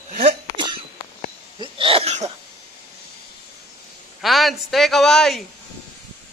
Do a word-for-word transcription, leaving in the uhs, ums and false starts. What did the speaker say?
Hans, take away!